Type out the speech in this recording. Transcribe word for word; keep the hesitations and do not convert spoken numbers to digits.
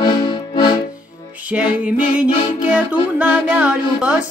Šeimininkė tų namelių.